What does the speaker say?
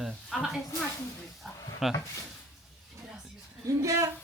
Ama Esma şimdi. Ha. Biraz Yenge.